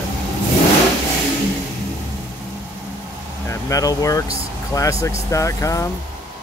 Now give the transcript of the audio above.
At metalworksclassics.com.